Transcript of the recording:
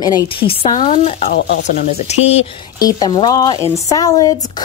In a tisane, also known as a tea, eat them raw in salads,